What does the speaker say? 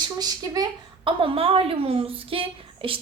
Gibi ama malumunuz ki işte.